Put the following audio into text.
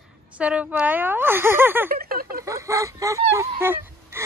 Seru payo.